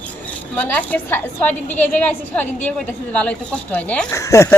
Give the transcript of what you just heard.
মানে আজকে 6 দিন দিকে এই জায়গায় আছি, 6 দিন দিয়ে কইতাছে যে ভালোই তো কষ্ট হয় না।